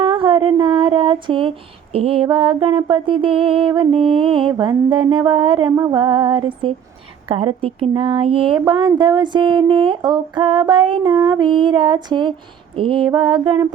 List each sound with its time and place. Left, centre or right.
0.0 s speech: right
5.7 s female singing: centre
6.0 s speech: right